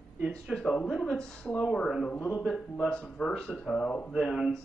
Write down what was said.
It's just a little bit slower and a little bit less versatile than,